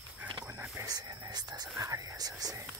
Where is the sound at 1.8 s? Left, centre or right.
Right.